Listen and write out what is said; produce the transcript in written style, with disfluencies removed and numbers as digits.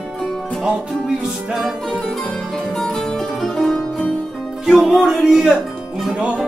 Altruísta, que o Mouraria o menor.